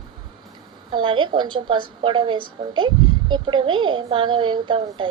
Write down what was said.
అలాగే కొంచెం పసుపు కూడా వేసుకుంటే ఇప్పుడు ఇవి బాగా వేగుతూ ఉంటాయి.